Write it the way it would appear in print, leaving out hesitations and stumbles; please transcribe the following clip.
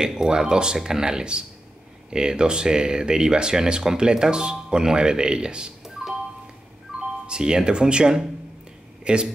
O a 12 canales, 12 derivaciones completas o 9 de ellas. Siguiente función es